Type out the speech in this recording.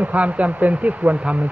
ความจำเป็นที่ควรทำ